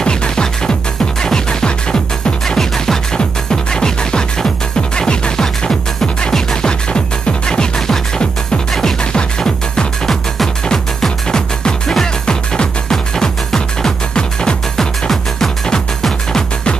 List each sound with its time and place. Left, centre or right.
0.0 s music: left
2.4 s music: centre
9.1 s music: centre
12.9 s music: centre
14.8 s music: centre